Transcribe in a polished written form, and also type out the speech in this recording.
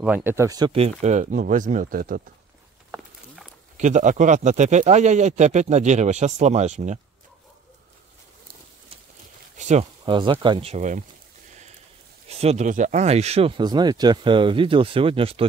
Вань, это все ну, возьмет этот. Кида, аккуратно, ты опять... Ай-яй-яй, ты опять на дерево, сейчас сломаешь меня. Все, заканчиваем. Все, друзья. А, еще, знаете, видел сегодня, что